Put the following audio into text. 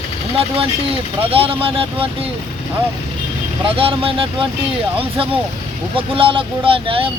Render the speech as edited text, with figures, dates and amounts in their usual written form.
ఉన్నటువంటి ప్రధానమైనటువంటి అంశము ఉపకులాలకు కూడా న్యాయం.